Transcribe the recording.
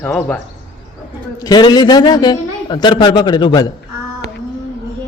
હા ભાઈ, ખેરી લીધા હતા કે તરફાર પકડીને ઊભા હતા?